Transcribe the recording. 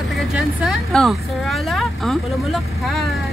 Taga Jensen, Oh. Surallah, Oh. Polomolok, hi.